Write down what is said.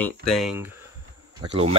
Thing, like a little